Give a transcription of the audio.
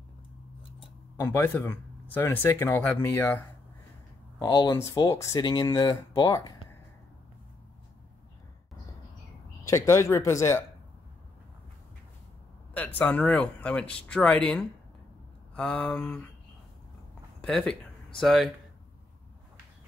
On both of them. So in a second I'll have me my Ohlins forks sitting in the bike. Check those rippers out. That's unreal. They went straight in. Perfect. So